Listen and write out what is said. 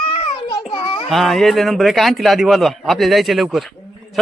हा, यायला नंबर आहे का? आणतील आधी बोलवा, आपल्याला जायचे लवकर.